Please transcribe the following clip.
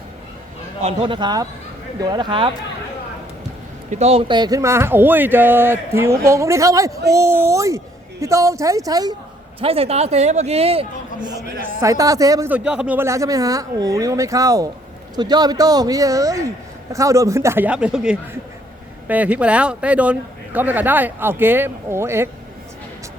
อ่อนโทษนะครับโดดแล้วนะครับ พี่โต้งเตะขึ้นมาฮะโอ้ยเจอทิวโบงตรงนี้เข้าไหมโอ้ยพี่โต้งใช้สายตาเซฟเมื่อกี้ สายตาเซฟมันสุดยอดคำนวณมาแล้วใช่ไหมฮะโอ้ยนี่ว่าไม่เข้า สุดยอดพี่โต้งนี่เอ้ยถ้าเข้าโดนพื้นด่ายับเลยเมื่อกี้ เต้พลิกไปแล้ว เต้โดนก๊อฟสกัดได้เอาเกมโอ้เอ็ก